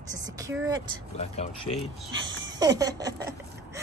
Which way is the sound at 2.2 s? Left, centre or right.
Right.